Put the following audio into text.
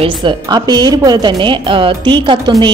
ആ പേര് പോലെ തന്നെ തീ കത്തുന്ന.